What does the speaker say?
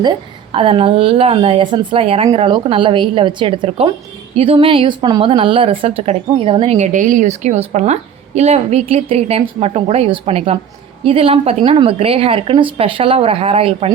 அதை நல்லா அந்த எசன்ஸ்லாம் இறங்குற அளவுக்கு நல்லா வெயிலில் வச்சு எடுத்திருக்கோம். இதுவுமே யூஸ் பண்ணும்போது நல்ல ரிசல்ட் கிடைக்கும். இதை வந்து நீங்கள் டெய்லி யூஸ்க்கும் யூஸ் பண்ணலாம், இல்லை வீக்லி 3 டைம்ஸ் மட்டும் கூட யூஸ் பண்ணிக்கலாம். இதெல்லாம் பார்த்திங்கன்னா நம்ம கிரே ஹேருக்குன்னு ஸ்பெஷலாக ஒரு ஹேர் ஆயில் பண்ணி.